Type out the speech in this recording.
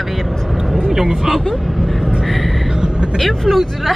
Wereld. Oeh, jonge vrouw. Invloedrijk.